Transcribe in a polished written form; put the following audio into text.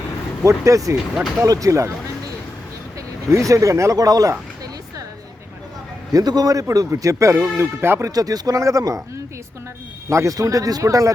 కొట్టేసి రక్తాలు వచ్చేలాగా. అవునండి, ఏమి తెలియదు. రీసెంట్గా నెల కూడా అవలా. తెలియదు సార్ అది అయితే మరి. ఎందుకు మరి ఇప్పుడు చెప్పారు? నువ్వు పేపర్ ఇచ్చా, తీసుకున్నాను కదమ్మా. తీసుకున్నారు. నాకు ఇష్టం ఉంటే తీసుకుంటాను.